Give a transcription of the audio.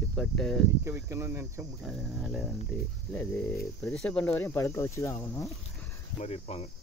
பட்டு நிற்க வைக்கணும்னு நினச்சா முடியாது. அதனால் வந்து இல்லை, இது பிரதிஷ்டை பண்ணுற வரையும் படுக்க வச்சு தான் ஆகணும். மாதிரி இருப்பாங்க.